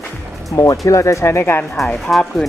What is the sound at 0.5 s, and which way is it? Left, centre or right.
Speech, left.